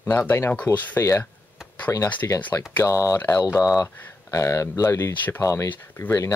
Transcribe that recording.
Now they now cause fear. Pretty nasty against like Guard, Eldar, low leadership armies. Be really